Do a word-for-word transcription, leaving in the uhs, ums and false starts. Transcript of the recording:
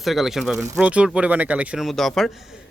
Collection পাবেন, প্রচুর পরিমাণে কালেকশনের মধ্যে অফার।